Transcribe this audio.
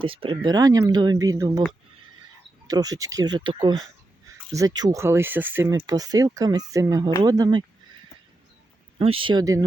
Прибиранням до обіду, бо трошечки вже тако зачухалися з цими посилками, з цими городами. Ось ще один.